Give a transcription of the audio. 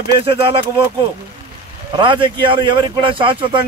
భేషజాలకు పోకు. రాజకీయాలు ఎవరికి కూడా శాశ్వతం.